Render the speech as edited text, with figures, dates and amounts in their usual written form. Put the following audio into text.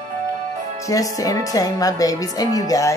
Just to entertain my babies and you guys.